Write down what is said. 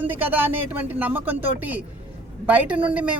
కదా అనేటువంటి నమ్మకంతో బయట నుండి మేము.